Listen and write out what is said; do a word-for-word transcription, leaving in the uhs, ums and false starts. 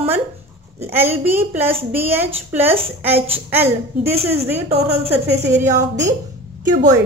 L B plus B H plus H L. This is the total surface area of the cuboid.